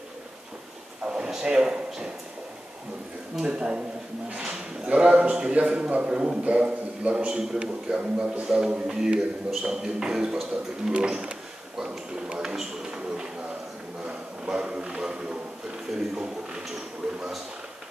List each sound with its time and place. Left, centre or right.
1.0 s a man's voice: centre
3.4 s a man's voice: right
15.9 s speech: centre